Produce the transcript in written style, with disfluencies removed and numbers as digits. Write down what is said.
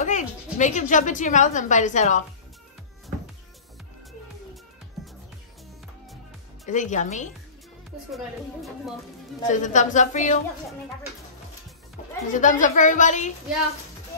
Okay, make him jump into your mouth and bite his head off. Is it yummy? That's what I do. So is it a thumbs up for you? Is it a thumbs up for everybody? Yeah.